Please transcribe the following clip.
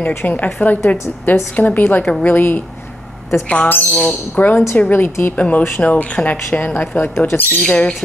Nurturing. I feel like there's going to be like a really, this bond will grow into a really deep emotional connection. I feel like they'll just be there to